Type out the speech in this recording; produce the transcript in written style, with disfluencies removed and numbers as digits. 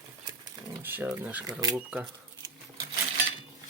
Ще одна шкаралупка.